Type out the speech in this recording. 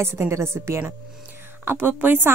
പായസത്തിന്റെ റെസിപ്പിയാണ്. അപ്പോൾ ഈ